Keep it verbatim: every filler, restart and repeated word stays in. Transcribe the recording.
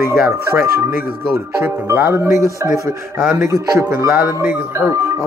They got a fraction, niggas go to tripping. A lot of niggas sniffing, a lot of niggas tripping, a lot of niggas hurt. I'm